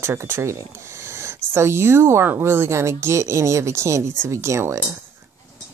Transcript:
Trick-or-treating. So you weren't really going to get any of the candy to begin with.